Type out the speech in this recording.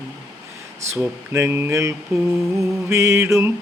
സ്വപ്നങ്ങൾ പൂവിടും.